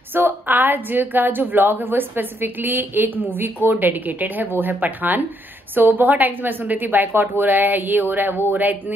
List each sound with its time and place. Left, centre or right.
0.1 s a woman's voice: right